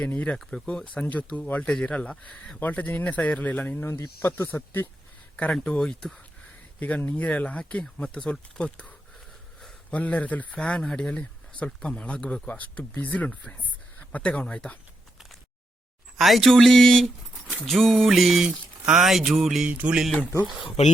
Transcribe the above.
ನೀರು ಹಾಕಬೇಕು. ಸಂಜೆ ಹೊತ್ತು ವಾಲ್ಟೇಜ್ ಇರಲ್ಲ. ವಾಲ್ಟೇಜ್ ನಿನ್ನೆ ಸಹ ಇರಲಿಲ್ಲ. ನಿನ್ನೊಂದು 20 ಸತಿ ಕರೆಂಟು ಹೋಯಿತು. ಈಗ ನೀರೆಲ್ಲ ಹಾಕಿ ಮತ್ತು ಸ್ವಲ್ಪ ಹೊತ್ತು ಒಳ್ಳೆ ರೀತಿಯಲ್ಲಿ ಫ್ಯಾನ್ ಅಡಿಯಲ್ಲಿ ಸ್ವಲ್ಪ ಮಲಗಬೇಕು. ಅಷ್ಟು ಬಿಸಿಲುಂಟು ಫ್ರೆಂಡ್ಸ್. ಮತ್ತೆ ಕಾಣು ಆಯಿತಾ. ಆಯ್ ಜೂಲಿ, ಜೂಲಿ, ಆಯ್ ಜೂಲಿ, ಜೂಲಿ ಇಲ್ಲಿ ಉಂಟು. ಒಳ್ಳೆ.